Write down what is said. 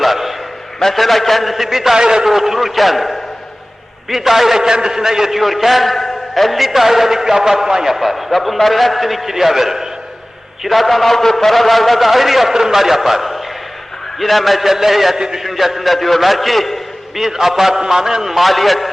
Mesela kendisi bir dairede otururken, bir daire kendisine yetiyorken 50 dairelik bir apartman yapar ve bunların hepsini kiraya verir. Kiradan aldığı paralarla da ayrı yatırımlar yapar. Yine mecelle heyeti düşüncesinde diyorlar ki, biz apartmanın maliyet